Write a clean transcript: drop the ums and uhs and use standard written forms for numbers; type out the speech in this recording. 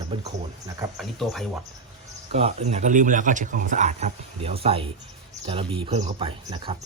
Double cone นะครับ อันนี้ตัว pivot ก็ไหนก็ลืมไปแล้วก็เช็คความสะอาดครับ เดี๋ยวใส่จาระบีเพิ่มเข้าไปนะครับ